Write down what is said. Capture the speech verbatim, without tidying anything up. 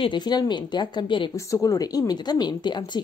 Riuscirete finalmente a cambiare questo colore immediatamente anziché